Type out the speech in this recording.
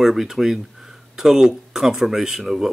Between total confirmation of what